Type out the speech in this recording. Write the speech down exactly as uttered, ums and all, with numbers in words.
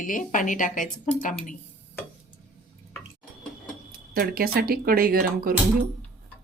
पाणी टाकायचं पण काम नाही. तडक्यासाठी कढई गरम करून घेऊ.